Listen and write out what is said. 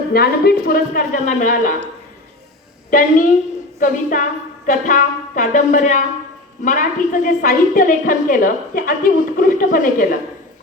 ज्ञानपीठ पुरस्कार ज्यांना मिळाला त्यांनी कविता, कथा, कादंबऱ्या, मराठीचं जे साहित्य लेखन केलं ते अति उत्कृष्टपणे केलं.